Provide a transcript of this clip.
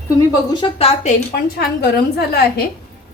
तुम्ही बघू शकता तेल पण छान गरम झालं आहे.